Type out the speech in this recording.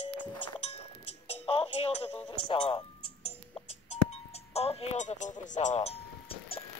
All hail the Vuvuzela. All hail the Vuvuzela.